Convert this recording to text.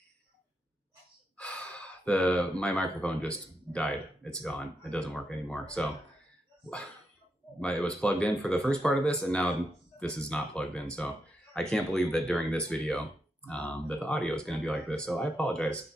My microphone just died. It's gone. It doesn't work anymore. So it was plugged in for the first part of this, and now this is not plugged in. So I can't believe that during this video that the audio is going to be like this. So I apologize.